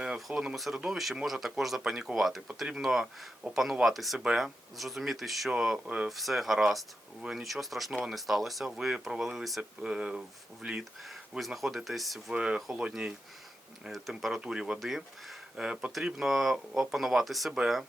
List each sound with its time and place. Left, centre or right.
0.0 s speech: centre
9.6 s speech: centre
11.0 s speech: centre
12.3 s speech: centre